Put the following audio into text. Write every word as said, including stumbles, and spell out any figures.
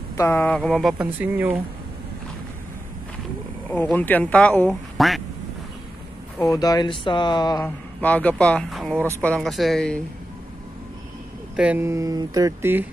At uh, kung mapapansin nyo, o kunti ang tao, o dahil sa maaga pa, ang oras pa lang kasi ay ten thirty.